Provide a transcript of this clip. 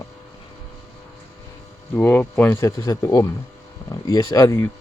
2.11 ohm. ESR.